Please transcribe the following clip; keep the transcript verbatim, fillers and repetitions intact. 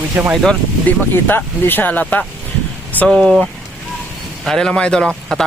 Siya mga idol, hindi makita, hindi siya halata. So, ari lang mga idol, oh.